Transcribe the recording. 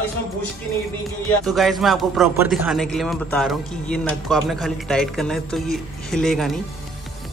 इसमें बुश की नीड नहीं क्योंकि तो गाइस मैं आपको प्रॉपर दिखाने के लिए मैं बता रहा हूँ कि ये नट को आपने खाली टाइट करना है तो ये हिलेगा नहीं।